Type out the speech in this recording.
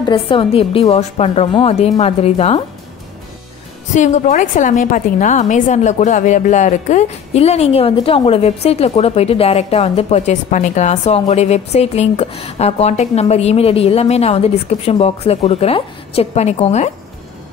ட்ரெஸ்ஸை வந்து எப்படி வாஷ் பண்ணுறோமோ அதே மாதிரி தான். ஸோ இவங்க ப்ராடக்ட்ஸ் எல்லாமே பார்த்தீங்கன்னா அமேசானில் கூட அவைலபிளாக இருக்குது. இல்லை நீங்கள் வந்துட்டு அவங்களோட வெப்சைட்டில் கூட போயிட்டு டேரெக்டாக வந்து பர்ச்சேஸ் பண்ணிக்கலாம். ஸோ அவங்களுடைய website link, contact number, email ID எல்லாமே நான் வந்து டிஸ்கிரிப்ஷன் பாக்ஸில் கொடுக்குறேன், செக் பண்ணிக்கோங்க.